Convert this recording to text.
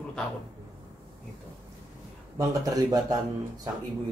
Tahun. Gitu. Bang, keterlibatan sang ibu.